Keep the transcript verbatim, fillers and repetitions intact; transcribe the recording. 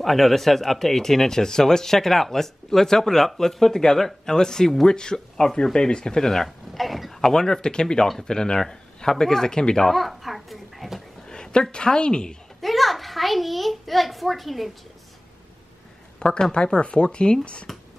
I know this has up to eighteen inches. So let's check it out. Let's let's open it up. Let's put it together and let's see which of your babies can fit in there. Okay. I wonder if the Kimby doll can fit in there. How big is the Kimby doll? I want Parker and Piper. They're tiny. They're not tiny. They're like fourteen inches. Parker and Piper are fourteens?